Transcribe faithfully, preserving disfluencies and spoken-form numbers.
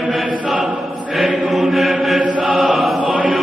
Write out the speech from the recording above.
Nebesa, stegnu nebesa.